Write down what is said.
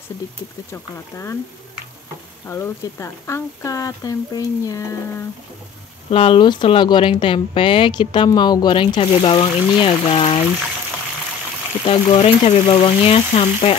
Sedikit kecoklatan. Lalu kita angkat tempenya. Lalu setelah goreng tempe, kita mau goreng cabai bawang ini ya guys. Kita goreng cabai bawangnya sampai